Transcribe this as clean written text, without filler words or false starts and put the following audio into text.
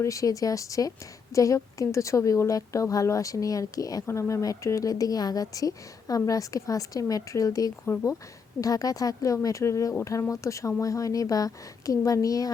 সেজে আসছে। যাই হোক, কিন্তু ছবিগুলো একটাও ভালো আসেনি আর কি। এখন আমরা মেট্রো রেলের দিকে আগাচ্ছি। আমরা আজকে ফার্স্টে মেট্রো রেল দিয়ে ঘুরবো। ঢাকায় থাকলেও মেট্রো রেলে ওঠার মতো সময় হয়নি বা কিংবা নিয়ে।